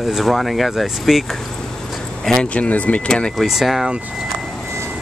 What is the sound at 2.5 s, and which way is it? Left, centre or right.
Speech, left.